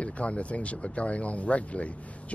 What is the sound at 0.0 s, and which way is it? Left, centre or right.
Speech, left.